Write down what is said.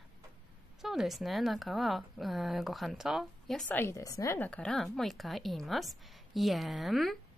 そうですね。中はご飯と野菜ですね。だから、もう一回言います。Jem.